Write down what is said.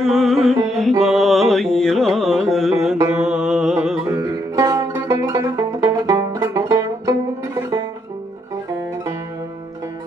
Bayrağına.